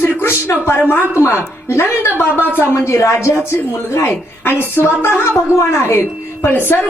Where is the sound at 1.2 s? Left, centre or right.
Left.